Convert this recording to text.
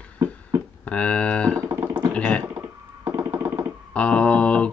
Yeah. I'll